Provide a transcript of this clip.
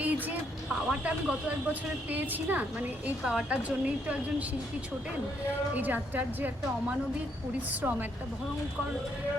এই যে পাওয়াটা আমি গত এক বছরে পেয়েছি না, মানে এই পাওয়াটার জন্যই তো একজন শিল্পী ছোটেন। এই যাত্রার যে একটা অমানবিক পরিশ্রম, একটা ভয়ঙ্কর।